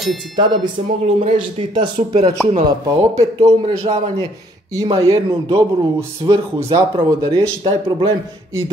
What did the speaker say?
Tada bi se moglo umrežiti i ta super računala, pa opet to umrežavanje ima jednu dobru svrhu zapravo da riješi taj problem i